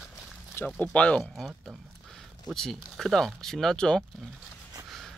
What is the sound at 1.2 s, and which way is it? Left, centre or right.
Speech, centre.